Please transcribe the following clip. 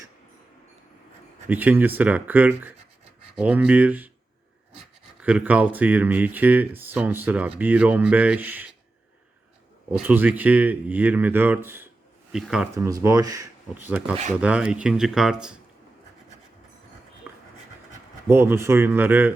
İkinci sıra 40, 11, 46, 22. Son sıra 1, 15, 32, 24. İlk kartımız boş. 30'a katla da. İkinci kart. Bonus oyunları.